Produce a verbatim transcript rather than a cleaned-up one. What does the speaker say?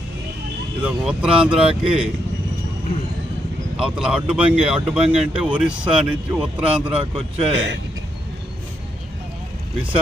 ఇది ఒక ఉత్తరాంధ్రకి అవతల అడ్డుబంగి, అడ్డుబంగి అంటే ఒరిస్సా నుంచి ఉత్తరాంధ్రకి వచ్చే విశాఖ.